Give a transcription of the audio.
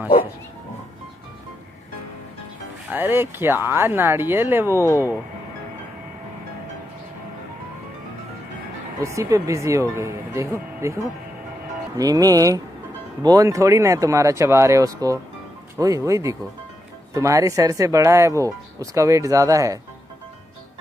अरे क्या नारियल है वो, उसी पे बिजी हो गई है। देखो देखो मिमी, बोन थोड़ी ना है तुम्हारा, चबा रहे हो उसको। वही वही देखो, तुम्हारे सर से बड़ा है वो, उसका वेट ज्यादा है।